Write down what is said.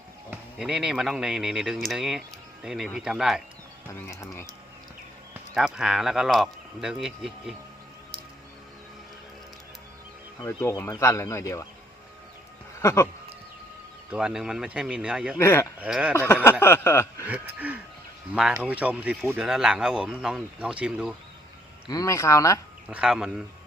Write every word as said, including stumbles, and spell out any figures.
นี่นี่นี่มันต้องนี่นี่นี่ดึงดึงนี้นี่นี่พี่จำได้ ทำยังไงทำยังไง จับหางแล้วก็หลอกดึงอีอีอี ทำไมตัวผมมันสั้นเลยหน่อยเดียวอะ ตัวหนึ่งมันไม่ใช่มีเนื้อเยอะ เนี่ย เออได้แค่นั้นแหละ มาคุณผู้ชมซีฟู้ดเดี๋ยวด้านหลังครับผมลองลองชิมดู อืมไม่คาวนะ มันข้าวเหมือน